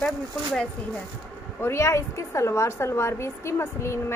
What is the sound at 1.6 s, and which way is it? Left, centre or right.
A woman's voice, left.